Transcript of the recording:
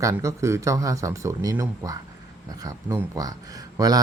กันก็คือเจ้า 530 นี้นุ่มกว่านะครับ นุ่มกว่า เวลา